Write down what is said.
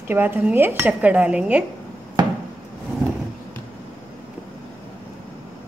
इसके बाद हम ये शक्कर डालेंगे।